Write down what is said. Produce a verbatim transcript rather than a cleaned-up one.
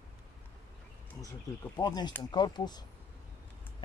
Muszę tylko podnieść ten korpus.